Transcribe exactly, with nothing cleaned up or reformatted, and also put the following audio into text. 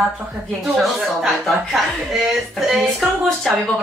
Trochę większe osoby, Duże, tak, tak? tak. Y, Z takimi skrągłościami po